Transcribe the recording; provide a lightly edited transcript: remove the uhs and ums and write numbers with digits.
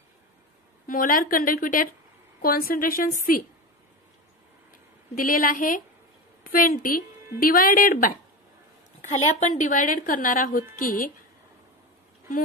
Molar conductivity at concentration C दिलेला आहे 20, divided by, खाली आपण डिवायडेड करणार आहोत की.